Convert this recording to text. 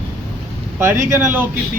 పరిగణలోకి.